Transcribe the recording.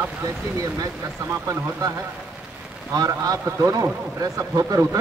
अब जैसे ही ये मैच का समापन होता है और आप दोनों ड्रेसअप होकर उतर।